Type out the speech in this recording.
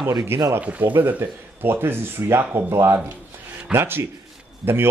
Original, ako pogledate, potezi su jako blagi. Znači, da mi